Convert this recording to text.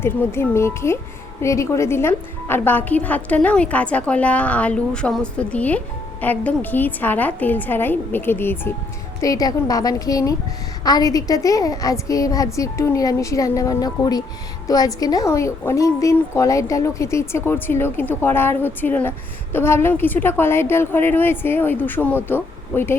ভাতের মধ্যে মেখে রেডি করে দিলাম। আর বাকি ভাতটা না ওই কাঁচা কলা আলু সমস্ত দিয়ে একদম ঘি ছাড়া তেল ছাড়াই মেখে দিয়েছি। তো এটা এখন বাবান খেয়ে নিক। আর এদিকটাতে আজকে ভাবছি একটু নিরামিষই রান্নাবান্না করি। তো আজকে না ওই অনেক দিন কলাইয়ের ডালও খেতে ইচ্ছে করছিল, কিন্তু করা আর হচ্ছিল না। তো ভাবলাম কিছুটা কলাইয়ের ডাল ঘরে রয়েছে ওই 200 মতো, ওইটাই।